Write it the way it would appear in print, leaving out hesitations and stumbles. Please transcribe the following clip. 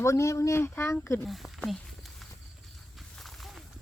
เบิ่งแน่เบิ่งแน่ทางขึ้นน่ะนี่